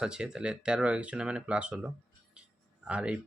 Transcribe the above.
আছে, তাহলে 13 আগে কিছু না মানে প্লাস হলো। আর এই।